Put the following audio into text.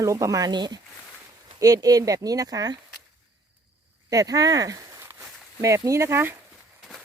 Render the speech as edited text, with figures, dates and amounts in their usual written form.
ล้มประมาณนี้ เอ็นเอ็นแบบนี้นะคะ แต่ถ้า แบบนี้นะคะ